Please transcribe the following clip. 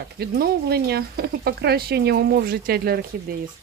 Відновлення, покращення умов життя для орхідеї.